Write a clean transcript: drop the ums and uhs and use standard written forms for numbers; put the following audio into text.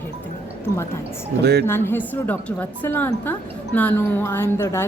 ಹೇಳ್ತೀನಿ. ತುಂಬ thanks. ನನ್ನ ಹೆಸರು ಡಾಕ್ಟರ್ ವತ್ಸಲ ಅಂತ. ನಾನು I am the